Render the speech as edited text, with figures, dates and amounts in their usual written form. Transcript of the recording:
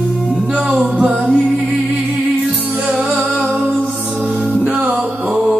Nobody loves no.